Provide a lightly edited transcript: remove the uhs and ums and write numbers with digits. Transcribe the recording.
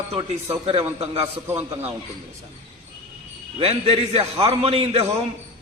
తోటి సౌకర్యవంతంగా, సుఖవంతంగా ఉంటుంది. When there is a harmony in the home.